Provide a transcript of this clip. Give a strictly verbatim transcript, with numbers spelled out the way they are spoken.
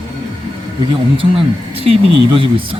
여기 엄청난 trading이 이루어지고 있어.